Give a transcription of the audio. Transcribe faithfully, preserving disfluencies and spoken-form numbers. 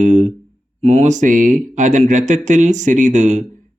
மோசே அதன் இரத்தத்தில் சிறிது.